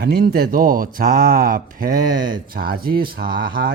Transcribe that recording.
아닌데도 자, 폐, 자지, 사하.